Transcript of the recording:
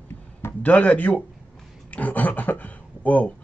Doug had you. Whoa.